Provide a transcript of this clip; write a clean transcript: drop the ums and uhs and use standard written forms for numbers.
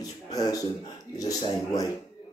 Each person is the same way.